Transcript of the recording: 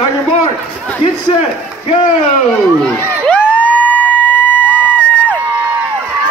On your mark, get set, go!